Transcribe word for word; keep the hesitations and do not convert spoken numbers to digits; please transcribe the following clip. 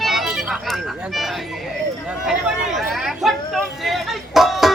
சொட்டும் சேனை.